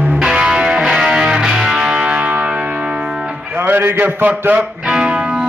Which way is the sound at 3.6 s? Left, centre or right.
Right.